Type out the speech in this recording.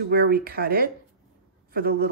Where we cut it for the little.